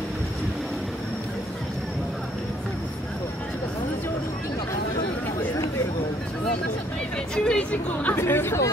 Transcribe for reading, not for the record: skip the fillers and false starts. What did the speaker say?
注意事項。